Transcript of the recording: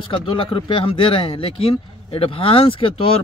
उसका 2 लाख रुपए हम दे रहे हैं, लेकिन एडवांस के तौर।